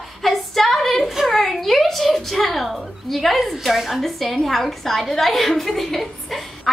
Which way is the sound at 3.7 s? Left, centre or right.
Centre.